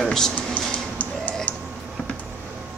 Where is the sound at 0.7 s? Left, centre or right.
Left.